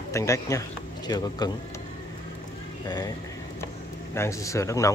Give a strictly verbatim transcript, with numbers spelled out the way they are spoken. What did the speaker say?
Tanh đách nhá, chưa có cứng. Đấy. Đang sửa nước nóng.